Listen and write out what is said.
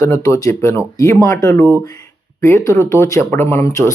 చెప్పెను. ఈ మాటలు పేతురుతో చెప్పడం మనం చూస్తాం.